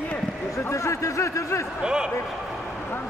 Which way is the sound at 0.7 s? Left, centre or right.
Left.